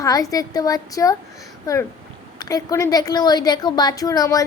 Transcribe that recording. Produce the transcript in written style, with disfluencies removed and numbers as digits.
হাঁস দেখতে পাচ্ছ। এক্ষুনি দেখলাম ওই দেখো বাছুর আমাদের।